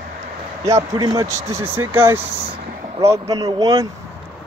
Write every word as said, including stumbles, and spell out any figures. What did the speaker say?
Yeah, pretty much this is it, guys. Vlog number one.